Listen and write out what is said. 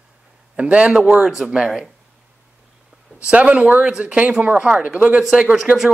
And then the words of Mary. 7 words that came from her heart. If you look at sacred scripture,